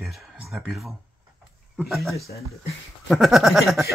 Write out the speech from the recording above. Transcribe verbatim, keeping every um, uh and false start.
Isn't that beautiful? You should just end it.